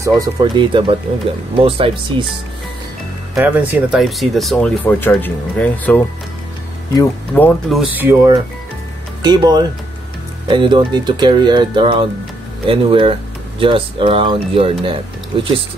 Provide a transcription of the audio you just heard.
Also for data, but most Type C's, I haven't seen a Type C that's only for charging. Okay, so you won't lose your cable and you don't need to carry it around anywhere, just around your neck, which is